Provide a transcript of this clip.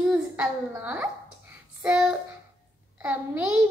Use a lot. So maybe.